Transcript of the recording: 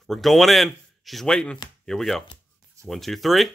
We're going in. She's waiting. Here we go. 1, 2, 3.